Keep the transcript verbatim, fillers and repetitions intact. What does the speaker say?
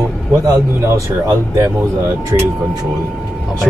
What I'll do now, sir, I'll demo the trail control. Okay.